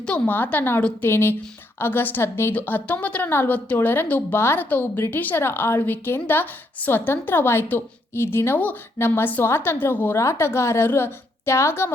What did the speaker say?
ಮಾತನಾಡುತ್ತೇನೆ. ಆಗಸ್ಟ್ 15, 1947ರಂದು ಭಾರತವು ಬ್ರಿಟಿಷರ ಆಳ್ವಿಕೆಯಿಂದ ಸ್ವತಂತ್ರವಾಯಿತು. ಈ ದಿನವು ನಮ್ಮ ಸ್ವಾತಂತ್ರ್ಯ ಹೋರಾಟಗಾರರ ತ್ಯಾಗ.